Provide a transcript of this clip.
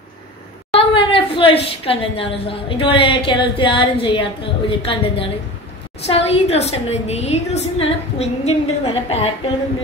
Sir ഭയങ്കര fresh കണ്ടന്റാണ് sir. ഇതുപോലെ കേരളത്തിൽ ആരും ചെയ്യാത്ത ഒരു കണ്ടന്റാണ് സാർ. ഈ ഡ്രസ്സ് എങ്ങനെയുണ്ട്? ഈ ഡ്രസ്സിന് നല്ല പ്രിന്റ് ഉണ്ട്, നല്ല പാറ്റേൺ ഉണ്ട്.